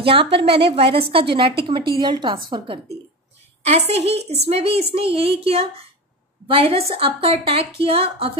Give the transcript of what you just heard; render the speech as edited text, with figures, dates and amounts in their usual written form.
यहाँ पर मैंने वायरस का genetic material transfer कर दिया। ऐसे ही इसमें भी इसने यही किया, वायरस आपका अटैक किया और फिर।